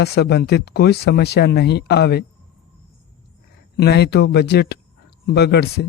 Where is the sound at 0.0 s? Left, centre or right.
Left.